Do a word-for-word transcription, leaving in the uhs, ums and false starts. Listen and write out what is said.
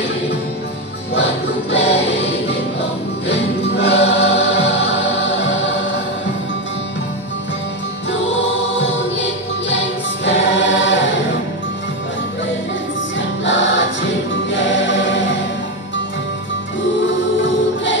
What.